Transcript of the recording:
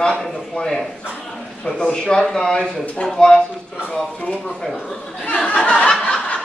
Not in the plans. But those sharp knives and full glasses took off two of her fingers.